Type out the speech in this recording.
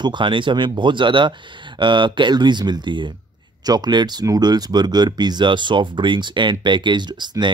को खाने से हमें बहुत ज़्यादा कैलोरीज मिलती है। Chocolates, noodles, burger, pizza, soft drinks and packaged snack।